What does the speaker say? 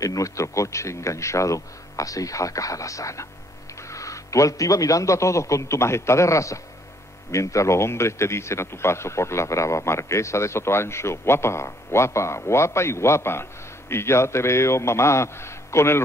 En nuestro coche enganchado a seis jacas a la sana. Tú altiva mirando a todos con tu majestad de raza, mientras los hombres te dicen a tu paso por la brava marquesa de Sotoancho, guapa, guapa, guapa y guapa. Y ya te veo, mamá, con el